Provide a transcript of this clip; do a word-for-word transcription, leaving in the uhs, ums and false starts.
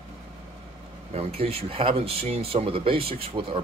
Now, in case you haven't seen some of the basics with our